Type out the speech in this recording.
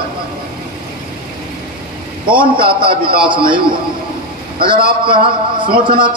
कौन कहता है विकास नहीं हुआ? अगर आप कहा सोचना।